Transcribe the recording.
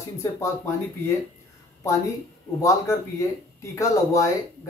से पाक पानी पिए, पानी उबाल कर पिए, टीका लगवाए।